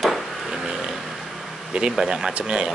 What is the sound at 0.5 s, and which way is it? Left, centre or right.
Vehicle, centre.